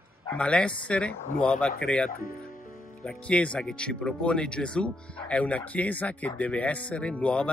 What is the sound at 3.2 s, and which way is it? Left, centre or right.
Speech, left.